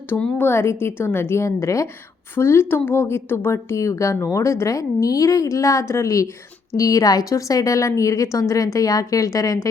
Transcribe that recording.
ತುಂಬ ಹರಿತಿತ್ತು ನದಿ ಅಂದರೆ ಫುಲ್ ತುಂಬ ಹೋಗಿತ್ತು. ಬಟ್ ಈಗ ನೋಡಿದ್ರೆ ನೀರೇ ಇಲ್ಲ ಅದರಲ್ಲಿ. ಈ ರಾಯಚೂರು ಸೈಡೆಲ್ಲ ನೀರಿಗೆ ತೊಂದರೆ ಅಂತ ಯಾಕೆ ಹೇಳ್ತಾರೆ ಅಂತ.